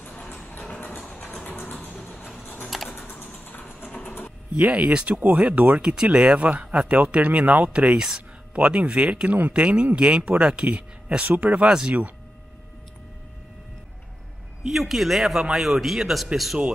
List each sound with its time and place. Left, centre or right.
0.0 s a sound: left
1.0 s music: left
1.4 s vehicle: left
2.7 s typing: centre
3.1 s a sound: left
5.0 s a man's voice: right
5.8 s a man's voice: centre
7.7 s speech: centre
8.5 s a man's voice: right
11.2 s speech: right
11.5 s a man's voice: centre
14.7 s a man's voice: centre